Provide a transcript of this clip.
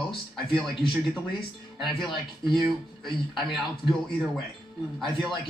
I feel like you should get the least, and I feel like you, I mean, I'll go either way. I feel like.